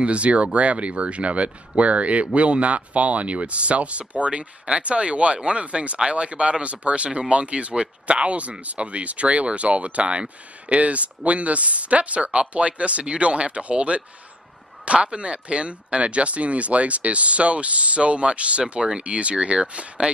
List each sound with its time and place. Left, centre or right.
0.0 s speech: right
18.7 s speech: right
19.0 s speech: right